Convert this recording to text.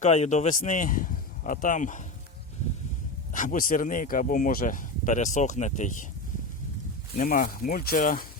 Чекаю до весни, а там або сірник, або може пересохне. Нема мульчера.